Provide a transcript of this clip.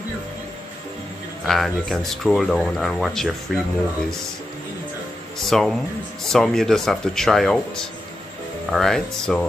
And you can scroll down and watch your free movies. Some you just have to try out. Alright, so